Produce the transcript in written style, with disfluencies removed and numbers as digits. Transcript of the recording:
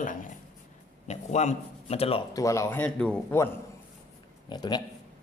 หลังเนี่ยครูว่ามันจะหลอกตัวเราให้ดูอ้วน เนี่ยตัวเนี้ย